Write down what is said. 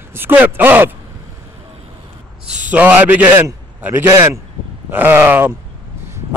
The script of. So I begin.